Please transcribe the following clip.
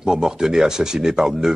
Mortenay assassiné par le neveu.